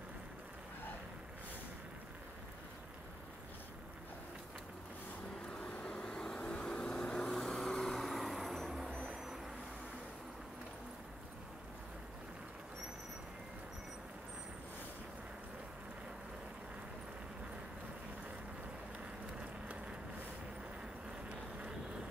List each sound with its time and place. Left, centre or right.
5.5 s vehicle: centre
21.3 s vehicle: right